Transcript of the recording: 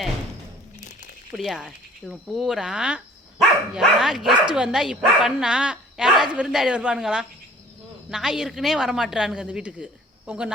இப்படியா இவங்க பூரா யாரா கெஸ்ட்டு வந்தால் இப்படி பண்ணால் யாராச்சும் விருந்தாளி வருவானுங்களா? நாய் இருக்குன்னே வரமாட்டுறானுங்க அந்த வீட்டுக்கு. உங்கள்.